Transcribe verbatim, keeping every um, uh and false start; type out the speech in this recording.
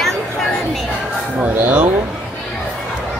Morango.